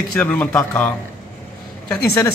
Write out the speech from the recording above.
كلاب المنطقة. كانت إنسانة.